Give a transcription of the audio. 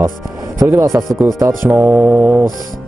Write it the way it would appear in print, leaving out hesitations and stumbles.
す。それでは早速スタートします。